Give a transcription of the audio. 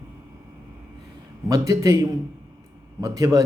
മദ്യത്തെയും മദ്യപാ.